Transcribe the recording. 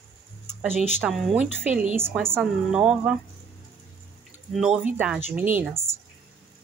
A gente tá muito feliz com essa nova novidade, meninas.